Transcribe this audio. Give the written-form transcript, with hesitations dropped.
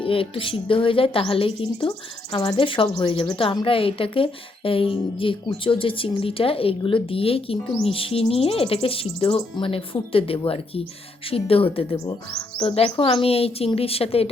একটু সিদ্ধ হয়ে যায় তাহলেই কিন্তু আমাদের সব হয়ে যাবে। তো আমরা এটাকে এই যে কুচো যে চিংড়িটা এগুলো দিয়েই কিন্তু মিশিয়ে নিয়ে এটাকে সিদ্ধ মানে ফুটতে দেবো আর কি, সিদ্ধ হতে দেবো। তো দেখো আমি এই চিংড়ির সাথে এটা।